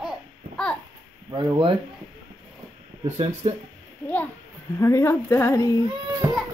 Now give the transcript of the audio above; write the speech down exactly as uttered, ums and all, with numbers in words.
Up. Right away? This instant? Yeah. Hurry up, Daddy.